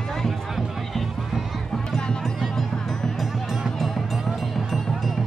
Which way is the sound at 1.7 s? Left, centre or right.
Centre.